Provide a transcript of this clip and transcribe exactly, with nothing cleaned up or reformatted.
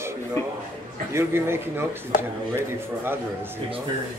You know, you'll be making oxygen already for others, you know.